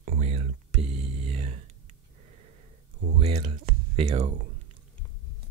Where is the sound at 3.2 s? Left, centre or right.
Right.